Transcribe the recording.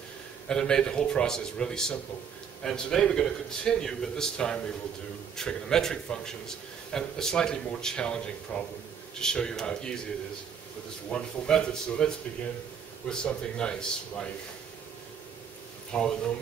And it made the whole process really simple. And today we're going to continue, but this time we will do trigonometric functions and a slightly more challenging problem to show you how easy it is with this wonderful method. So let's begin with something nice like a polynomial.